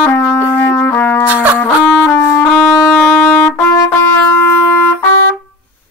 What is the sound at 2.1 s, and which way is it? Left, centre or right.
Wind instrument, left.